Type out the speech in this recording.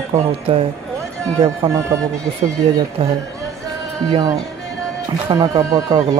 मौका होता है जब खाना काबा को गुस्ल दिया जाता है या खाना काबा का।